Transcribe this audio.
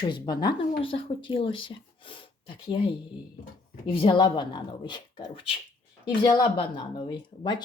Щось бананового захотілося. Так я і взяла банановий, коротше. І взяла банановий. Бачите?